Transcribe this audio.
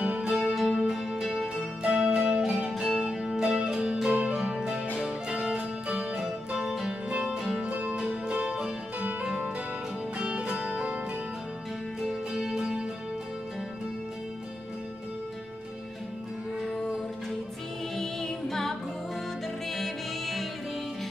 Urti.